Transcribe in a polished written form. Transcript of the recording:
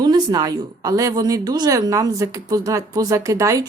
Ну, не знаю, але вони дуже нам позакидають.